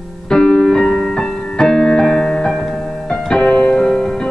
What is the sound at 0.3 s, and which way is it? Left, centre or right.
Music, centre.